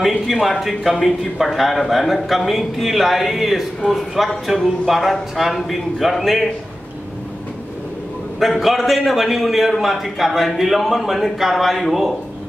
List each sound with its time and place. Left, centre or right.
0.3 s speech: centre
8.4 s speech: centre